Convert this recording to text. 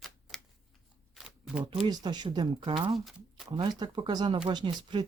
Bo tu jest ta siódemka. Ona jest tak pokazana właśnie sprytnie.